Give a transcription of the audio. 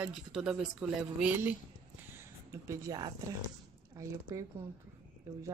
Dica, toda vez que eu levo ele no pediatra, aí eu pergunto, eu já.